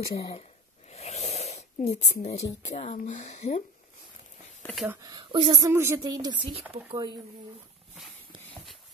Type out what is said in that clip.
Dobře. Nic neříkám. Hm? Tak jo, už zase můžete jít do svých pokojů.